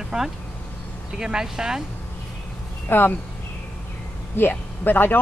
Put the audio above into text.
The front to get them outside? Yeah, but I don't.